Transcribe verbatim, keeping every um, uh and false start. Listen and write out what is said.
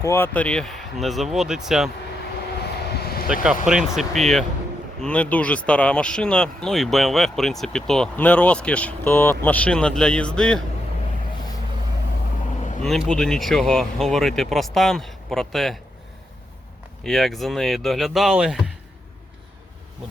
Евакуаторі, не заводиться. Така, в принципі, не дуже стара машина. Ну і B M W, в принципі, то не розкіш, то машина для їзди. Не буду нічого говорити про стан, про те, як за нею доглядали.